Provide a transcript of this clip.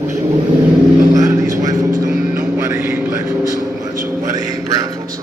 Before. A lot of these white folks don't know why they hate black folks so much or why they hate brown folks so